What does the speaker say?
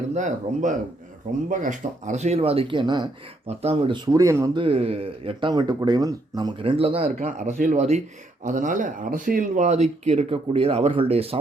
இருந்தால் ரொம்ப ரொம்ப கஷ்டம் அரசியல்வாதிக்கு. ஏன்னா 10ஆம் வீடு சூரியன் வந்து 8ஆம் வீட்டுக்குடையவன் நமக்கு 2ல் தான் இருக்கான் அரசியல்வாதி. அதனால் அரசியல்வாதிக்கு இருக்கக்கூடிய அவர்களுடைய